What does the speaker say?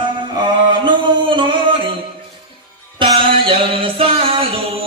Nub no ni tas yawm xab lug.